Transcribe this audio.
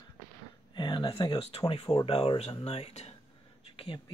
And I think it was $24 a night. You can't beat.